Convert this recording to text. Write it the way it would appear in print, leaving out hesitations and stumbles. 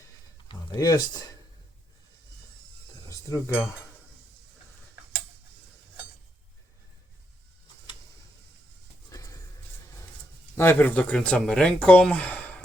Ale jest. Teraz druga. Najpierw dokręcamy ręką.